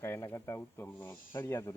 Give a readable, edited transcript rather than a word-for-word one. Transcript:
એના કરતાં ઉત્તમ સળિયા તો.